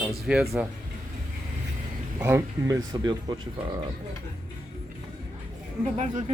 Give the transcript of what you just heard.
Tam zwiedza. A my sobie odpoczywamy. Bo bardzo.